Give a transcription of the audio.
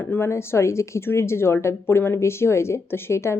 মানে সরি, যে খিচুড়ির যে জলটা পরিমাণে বেশি হয়েছে, তো সেইটা আমি।